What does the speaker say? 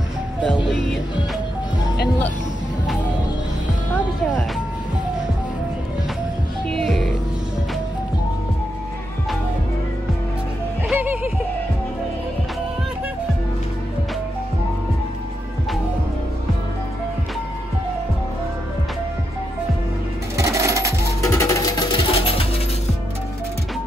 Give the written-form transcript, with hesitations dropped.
Belly. And look, barbecue. Cute.